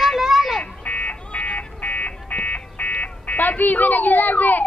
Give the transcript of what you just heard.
Dale, dale. Papi, ven a ayudarme.